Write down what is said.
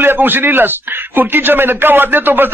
Akong sinilas. Kung kinsa may nagkawat nito, basta.